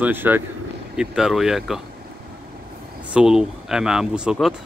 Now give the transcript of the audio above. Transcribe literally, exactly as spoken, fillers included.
Biztonság, itt tárolják a szóló em á buszokat.